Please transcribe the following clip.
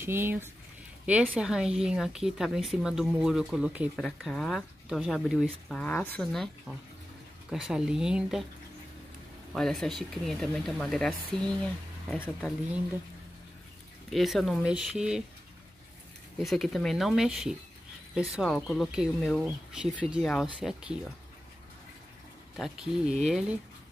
Esse arranjinho aqui tava em cima do muro, eu coloquei pra cá. Então já abriu espaço, né? Ó, com essa linda. Olha, essa xicrinha também tá uma gracinha. Essa tá linda. Esse eu não mexi. Esse aqui também não mexi. Pessoal, eu coloquei o meu chifre de alce aqui, ó. Tá aqui ele.